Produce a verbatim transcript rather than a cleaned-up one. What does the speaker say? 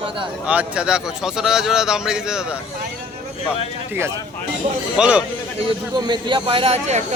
আচ্ছা দেখো, ছশো টাকা জোড়া দাম রেখেছে দাদা। বাহ, ঠিক আছে, বলো। এই যে দুটো মেথিয়া পায়রা আছে, একটা।